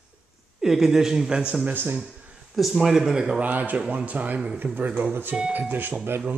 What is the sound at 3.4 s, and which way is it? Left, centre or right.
A man's voice, right.